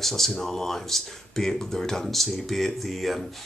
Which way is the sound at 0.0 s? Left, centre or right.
Centre.